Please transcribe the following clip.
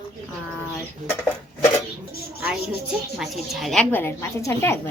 আর এই হচ্ছে মাছের ঝাল, একবেলার মাছের ঝালটা একবেলা।